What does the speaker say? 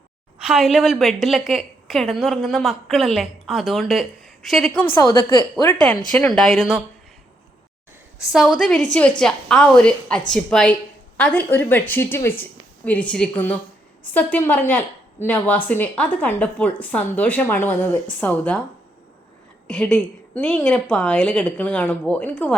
High level ബെഡിലൊക്കെ കിടന്നുറങ്ങുന്ന മക്കളല്ലേ. അതുകൊണ്ട് ശരിക്കും സൗദക്ക് ഒരു ടെൻഷൻ ഉണ്ടായിരുന്നു. സൗദ വിരിച്ചു വെച്ച ആ ഒരു അച്ചിപ്പായി അതിൽ ഒരു ബെഡ്ഷീറ്റും വെച്ച് വിരിച്ചിരിക്കുന്നു. സത്യം പറഞ്ഞാൽ നവാസിന് അത് കണ്ടപ്പോൾ സന്തോഷമാണ് വന്നത്. സൗദ, എടി നീ ഇങ്ങനെ പായൽ കിടക്കണ കാണുമ്പോൾ എനിക്ക്